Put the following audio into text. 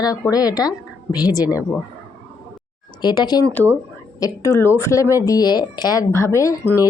করে এটা ভেজে নেব। এটা কিন্তু একটু লো ফ্লেমে দিয়ে একভাবে।